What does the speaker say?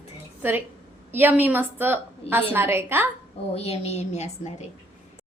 तर यमी मस्त असणार आहे का? हो, यमी यमी असणार आहे.